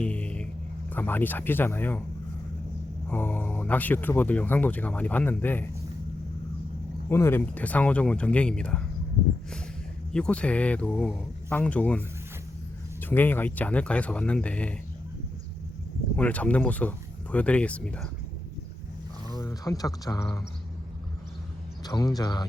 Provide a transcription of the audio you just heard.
많이 잡히잖아요. 낚시 유튜버들 영상도 제가 많이 봤는데 오늘의 대상어종은 전갱입니다. 이곳에도 빵 좋은 전갱이가 있지 않을까 해서 왔는데 오늘 잡는 모습 보여드리겠습니다. 마을 선착장 정자.